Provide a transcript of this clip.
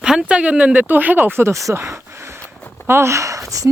반짝였는데 또 해가 없어졌어. 아, 진짜.